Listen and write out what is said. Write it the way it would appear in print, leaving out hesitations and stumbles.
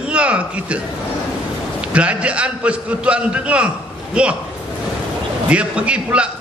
Dengar kita. Kerajaan Persekutuan dengar. Wah. Dia pergi pula.